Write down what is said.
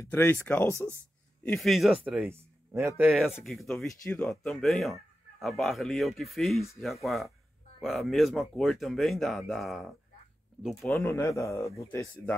Três calças e fiz as três, né? Até essa aqui que eu tô vestido, ó, também, ó. A barra ali eu que fiz, já com a mesma cor também do pano, né? Da, do tecido,